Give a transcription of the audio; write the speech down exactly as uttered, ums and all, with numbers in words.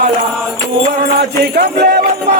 सुवर्णाची कमले.